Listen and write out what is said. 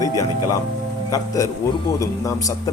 தியானிக்கலாம். கர்த்தர் ஒருபோதும் நாம் சத்தம்